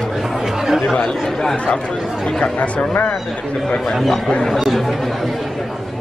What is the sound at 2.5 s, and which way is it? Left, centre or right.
Speech, left.